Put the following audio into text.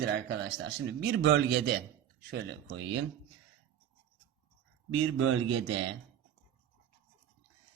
Arkadaşlar? Şimdi bir bölgede, şöyle koyayım. Bir bölgede.